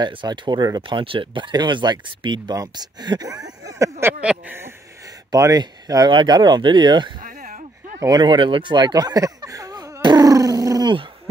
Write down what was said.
So I told her to punch it, but it was like speed bumps. Bonnie, I got it on video. I know. I wonder what it looks like.